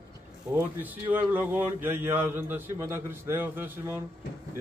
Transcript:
Ότι σύ ο ευλογών και αγιάζων τα σύμπαντα, Χριστέ ο Θεός ημών,